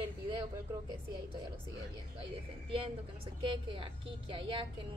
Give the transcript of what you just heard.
El video, pero creo que sí, ahí todavía lo sigue viendo, ahí defendiendo, que no sé qué, que aquí, que allá, que.